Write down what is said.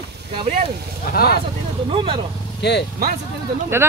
Gabriel, Manso tiene tu número. ¿Qué? Manso tiene tu número.